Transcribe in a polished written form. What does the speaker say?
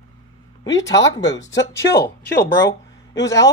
What are you talking about? Chill, chill, bro. It was